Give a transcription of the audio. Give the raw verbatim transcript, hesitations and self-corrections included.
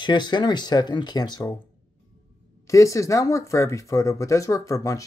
Just gonna reset and cancel. This does not work for every photo, but does work for a bunch.